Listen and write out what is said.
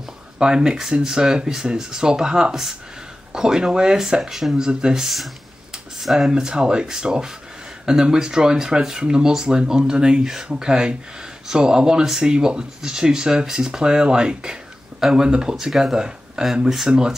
by mixing surfaces. So perhaps cutting away sections of this metallic stuff and then withdrawing threads from the muslin underneath. Okay, so I want to see what the two surfaces play like when they're put together with similar